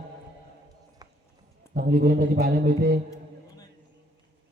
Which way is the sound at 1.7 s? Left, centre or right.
Right.